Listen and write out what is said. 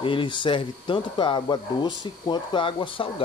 Ele serve tanto para água doce quanto para água salgada.